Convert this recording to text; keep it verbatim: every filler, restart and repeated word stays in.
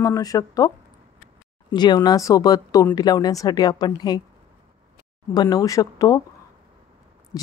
म्हणू शकतो. जेवणासोबत तोंडी लावण्यासाठी आपण हे बनवू शकतो.